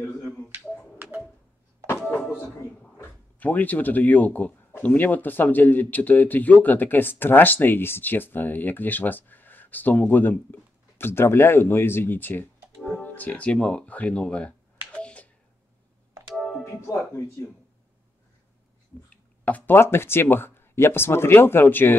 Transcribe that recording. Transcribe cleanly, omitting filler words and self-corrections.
Помните вот эту елку? Но мне вот на самом деле что-то эта елка такая страшная, если честно. Я, конечно, вас с Новым годом поздравляю, но извините, тема хреновая. Купи платную тему. А в платных темах я посмотрел, короче,